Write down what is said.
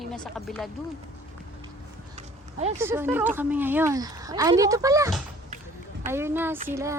Nasa kabila dun. Ayan si So, andito kami ngayon. Ah, andito pala. Ayun na sila.